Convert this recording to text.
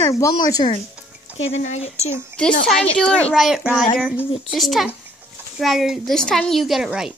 One more turn. Okay, then I get two. This time do it right, Ryder. You get This time, Ryder, this time you get it right.